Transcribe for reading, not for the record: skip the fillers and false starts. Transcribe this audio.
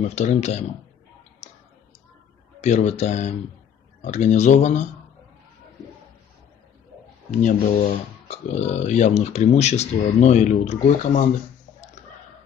И вторым таймом. Первый тайм организованно, не было явных преимуществ у одной или у другой команды.